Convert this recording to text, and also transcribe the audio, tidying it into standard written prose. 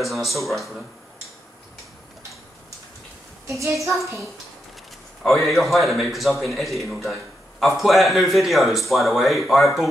There's an assault rifle there. Did you drop it? Oh yeah, you're higher than me because I've been editing all day. I've put out new videos, by the way. I bought